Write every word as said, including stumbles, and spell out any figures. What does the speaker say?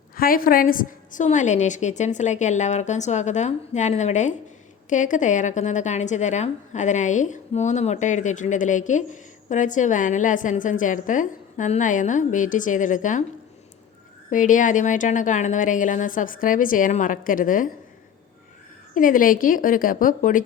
Hi friends, Suma Lenish കിച്ചൺസിലേക്ക് എല്ലാവർക്കും സ്വാഗതം. ഞാനിന്നിവിടെ കേക്ക് തയ്യാറാക്കുന്നത് കാണിച്ചു തരാം. അതിനായി മൂന്ന് മുട്ട എടുത്തിട്ടുണ്ട്. ഇതിലേക്ക് കുറച്ച് വാനില എസൻസും ചേർത്ത് നന്നായി ഒന്ന് ബീറ്റ് ചെയ്തെടുക്കാം. വീഡിയോ ആദ്യമായിട്ടാണ് കാണുന്നവരെങ്കിലും ഒന്ന് സബ്സ്ക്രൈബ് ചെയ്യാൻ മറക്കരുത്. ഇനി ഇതിലേക്ക് ഒരു കപ്പ് പൊടി.